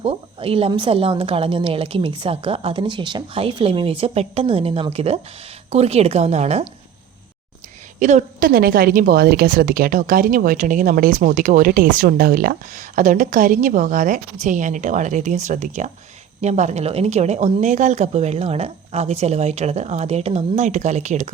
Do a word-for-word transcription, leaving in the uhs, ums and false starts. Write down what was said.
അപ്പോൾ ഈ ലംസ് എല്ലാം ഒന്ന് കളഞ്ഞൊന്ന് ഇളക്കി മിക്സ് ആക്കുക. അതിനുശേഷം ഹൈ ഫ്ലെയിമിൽ വെച്ച് പെട്ടെന്ന് തന്നെ നമുക്കിത് കുറുക്കിയെടുക്കാവുന്നതാണ്. ഇതൊട്ടും തന്നെ കരിഞ്ഞു പോകാതിരിക്കാൻ ശ്രദ്ധിക്കുക കേട്ടോ. കരിഞ്ഞു പോയിട്ടുണ്ടെങ്കിൽ നമ്മുടെ ഈ സ്മൂത്തിക്ക് ഒരു ടേസ്റ്റും ഉണ്ടാവില്ല. അതുകൊണ്ട് കരിഞ്ഞു പോകാതെ ചെയ്യാനായിട്ട് വളരെയധികം ശ്രദ്ധിക്കുക. ഞാൻ പറഞ്ഞല്ലോ, എനിക്കിവിടെ ഒന്നേകാൽ കപ്പ് വെള്ളമാണ് ആകെ ചിലവായിട്ടുള്ളത്. ആദ്യമായിട്ട് നന്നായിട്ട് കലക്കിയെടുക്കുക.